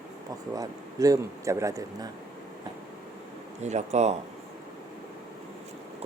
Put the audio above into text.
ก็คือว่าเริ่มจากเวลาเดิมนะ นี่เราก็